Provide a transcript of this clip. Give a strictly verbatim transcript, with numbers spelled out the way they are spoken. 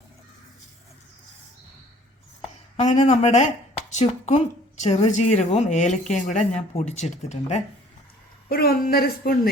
അങ്ങനെ നമ്മുടെ ചുക്കും ചെറുജീരകവും ഏലക്കയും കൂടെ ഞാൻ പൊടിച്ചെടുത്തിട്ടുണ്ട്. ഒരു ഒന്നര സ്പൂൺ.